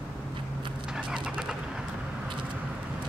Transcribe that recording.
(no speech)